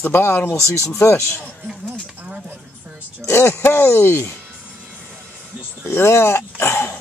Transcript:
The bottom, we'll see some fish. Hey! Look at that.